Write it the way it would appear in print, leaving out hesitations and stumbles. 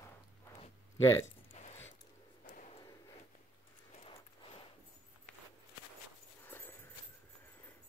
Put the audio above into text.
Good.